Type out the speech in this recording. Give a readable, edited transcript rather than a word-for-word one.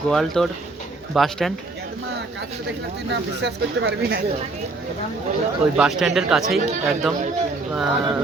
Goaltore bus stand, ওই বাস স্ট্যান্ডের কাছেই একদম।